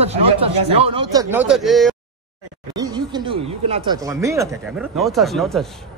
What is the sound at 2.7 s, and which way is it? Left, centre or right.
Speech, centre.